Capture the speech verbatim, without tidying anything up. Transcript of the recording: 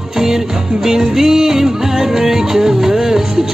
Bildiğim herkes.